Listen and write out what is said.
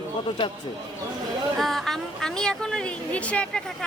কত চাচ্ছে? আমি এখনো রিক্সা একটা।